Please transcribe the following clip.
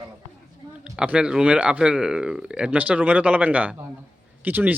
আপনার রুমের, আপনার হেডমাস্টার রুমেরও তালা ভাঙ্গা? ভাঙা। কিছু।